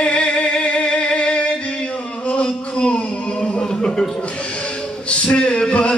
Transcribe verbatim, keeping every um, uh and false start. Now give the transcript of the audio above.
आँखों से।